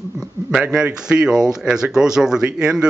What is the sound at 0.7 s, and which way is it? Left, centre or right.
Speech, centre.